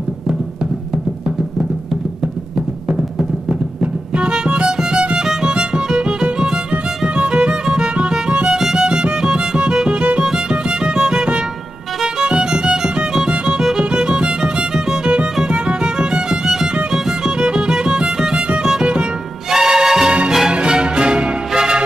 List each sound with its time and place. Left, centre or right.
2.5 s music: centre
8.5 s music: centre